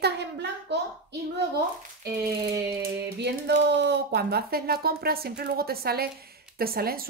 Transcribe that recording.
Estas en blanco y luego viendo cuando haces la compra siempre luego te salen.